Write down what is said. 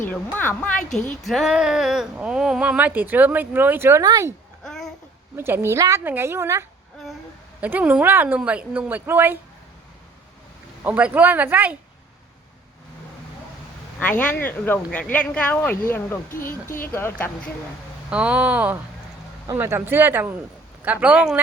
หลงมาไม่ที่เธอ โอ้มาไม่ติดเจอไม่โรยเจอไหน เออ ไม่ใช่มีลาดมันไงอยู่นะ เออ แต่ถึงหนูล่ะหนุ่มใบกล้วย เอาใบกล้วยมาใส่ ไอ้ฮันเราเล่นเขาเยี่ยงเราจี้จี้ก็ทำเสื้อ อ๋อ เอามาทำเสื้อทำกระโปรงนะ